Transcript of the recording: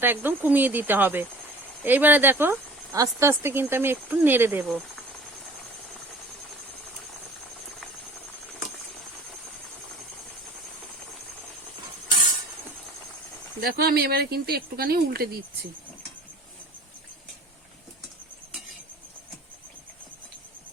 একদম কমিয়ে দিতে হবে। এইবারে দেখো আস্তে আস্তে কিন্তু আমি একটু নেড়ে দেব। দেখো আমি এবারে কিন্তু একটুখানি উল্টে দিচ্ছি।